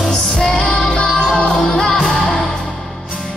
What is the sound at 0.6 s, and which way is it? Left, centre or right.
Music, left.